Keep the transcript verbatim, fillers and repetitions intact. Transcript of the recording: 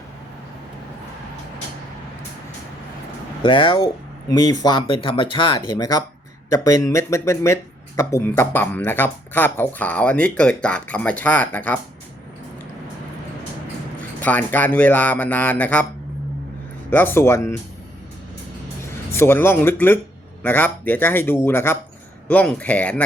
แล้วมีความเป็นธรรมชาติเห็นไหมครับ จะเป็นเม็ดเม็ดเม็ดเม็ดตะปุ่มตะป่ำนะครับคราบขาวๆอันนี้เกิดจากธรรมชาตินะครับ ผ่านการเวลามานานนะครับ แล้วส่วน ส่วนร่องลึกๆนะครับ เดี๋ยวจะให้ดูนะครับร่องแขนนะ